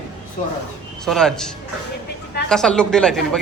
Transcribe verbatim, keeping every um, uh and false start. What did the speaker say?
स्वराज. स्वराज. कसा लुक दिलाय त्यांनी बघ.